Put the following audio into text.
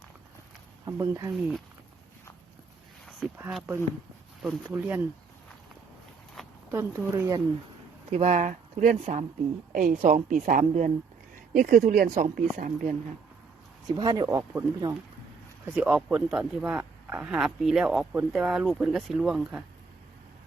มาเบิ่งทางนี้ สิพาเบิ่งต้นทุเรียน ต้นทุเรียนที่ว่าทุเรียน3 ปี เอ้ย2 ปี 3 เดือน นี่คือทุเรียน2 ปี 3 เดือนค่ะ สิพาได้ออกผลพี่น้อง เขาสิออกผลตอนที่ว่า5 ปีแล้วออกผล แต่ว่าลูกเพิ่นก็สิร่วงค่ะ